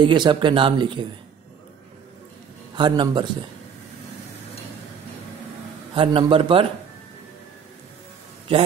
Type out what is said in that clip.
देखिए सबके नाम लिखे हुए हर नंबर से, हर नंबर पर। चाहे।